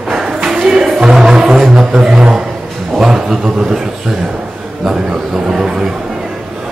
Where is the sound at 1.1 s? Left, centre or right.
Centre.